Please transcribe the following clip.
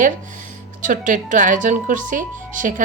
ছোট্ট একটু আয়োজন করছি। সেখানে।